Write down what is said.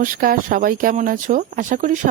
নমস্কার, সবাই কেমন আছো? আশা করি।